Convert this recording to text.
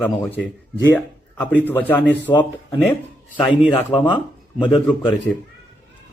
હોય છે, જે આપણી ત્વચાને સોફ્ટ અને શાઇની રાખવામાં મદદરૂપ કરે છે.